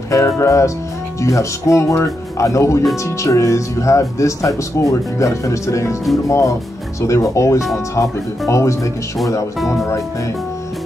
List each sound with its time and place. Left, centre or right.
0.1 s speech: left
9.6 s speech: centre